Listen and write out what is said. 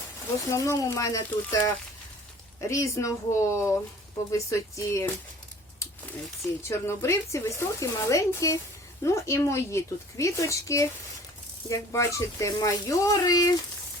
В основному у мене тут різного по висоті ці чорнобривці, високі, маленькі. Ну і мої тут квіточки, як бачите, майори.